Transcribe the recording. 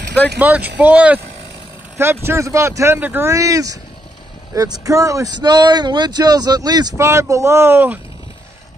I think March 4th. Temperature's about 10 degrees. It's currently snowing. The wind chill's at least 5 below.